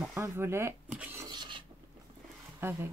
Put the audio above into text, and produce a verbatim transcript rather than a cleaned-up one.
Un volet avec.